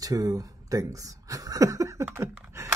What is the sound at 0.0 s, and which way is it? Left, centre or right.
Speech, right.